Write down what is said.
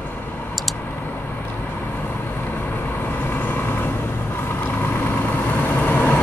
(no speech)